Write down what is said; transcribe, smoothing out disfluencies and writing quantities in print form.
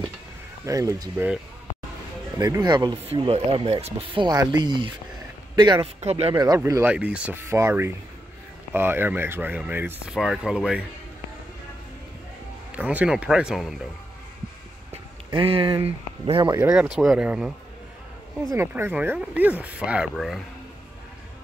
They ain't look too bad. And they do have a few little Air Max. Before I leave, they got a couple of Air Max. I really like these Safari Air Max right here, man. These Safari colorway. I don't see no price on them though. And they have my, yeah, they got a 12 down there. I don't see no price on them. These are fire, bro.